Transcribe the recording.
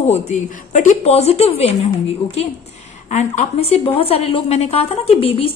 होती, बट ये positive way में होंगी। ओके, एंड आप में से बहुत सारे लोग, मैंने कहा था ना कि बेबीज।